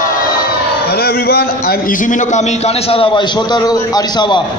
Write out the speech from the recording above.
Hello everyone, I am Izumi no Kami Kanesada by Shotaro Arisawa.